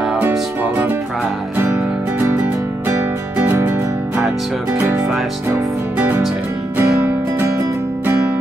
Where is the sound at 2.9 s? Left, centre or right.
Right.